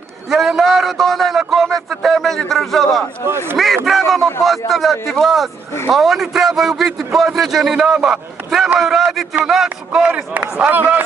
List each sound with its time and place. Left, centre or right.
0.3 s a sound: centre
3.5 s a man's voice: centre
10.0 s speech: centre